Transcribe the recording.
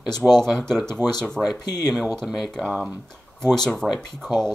As well, if I hooked it up to voice over IP, I'm able to make voice over IP calls.